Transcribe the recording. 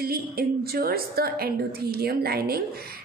Injures the endothelium lining.